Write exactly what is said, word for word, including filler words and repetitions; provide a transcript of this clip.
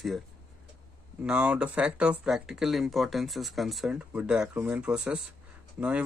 Here. Now the fact of practical importance is concerned with the acromion process. Now.